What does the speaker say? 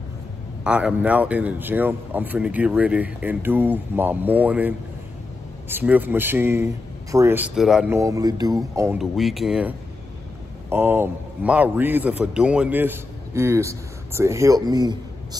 I am now in the gym. I'm finna get ready and do my morning Smith machine press that I normally do on the weekend. My reason for doing this is to help me